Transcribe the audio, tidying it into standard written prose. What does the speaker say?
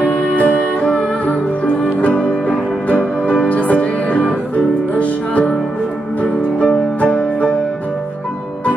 To steal the show.